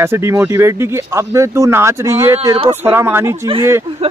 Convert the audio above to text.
ऐसे डिमोटिवेट नहीं कि अब तू नाच रही है तेरे को शर्म आनी चाहिए।